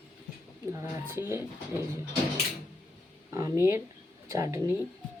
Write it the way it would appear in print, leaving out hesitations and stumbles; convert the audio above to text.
আর আছে এই যে আমের চাটনি।